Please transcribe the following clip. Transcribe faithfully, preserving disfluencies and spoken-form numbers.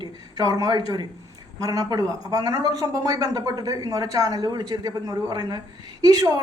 ഷവർമ കഴിച്ചവർ മരണപ്പെടുക. അപ്പോൾ അങ്ങനെയുള്ളൊരു സംഭവവുമായി ബന്ധപ്പെട്ടിട്ട് ഇങ്ങോരെ ചാനലിൽ വിളിച്ചിരുത്തിയപ്പോൾ ഇങ്ങോട്ട് പറയുന്നത് ഈ ഷോ.